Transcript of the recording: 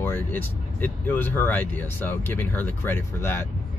It was her idea, so giving her the credit for that.